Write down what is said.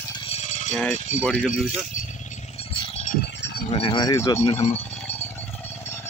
यहाँ बडीको बिउ छ, यहाँ माथि जोत्ने ठाउँमा।